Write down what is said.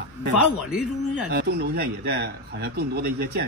反正我离中轴线，中轴线也在好像更多的一些建。